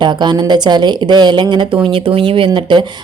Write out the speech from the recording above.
കാരണം എന്താ വെച്ചാൽ ഇത് ഇല ഇങ്ങനെ തൂങ്ങി തൂങ്ങി വന്നിട്ട്.